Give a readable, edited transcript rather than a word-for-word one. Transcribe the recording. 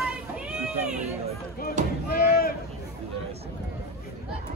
You probably like.